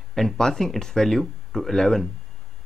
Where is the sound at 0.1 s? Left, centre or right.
Centre.